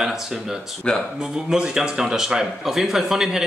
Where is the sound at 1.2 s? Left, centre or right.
Centre.